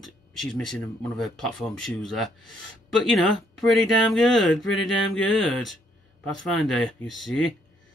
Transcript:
She's missing one of her platform shoes there. But, you know, pretty damn good, pretty damn good. Pathfinder, you see.